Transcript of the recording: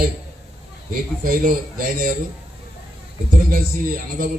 85లో join అయ్యారు. ఇద్దరం కలిసి అన్నదమ్ములు.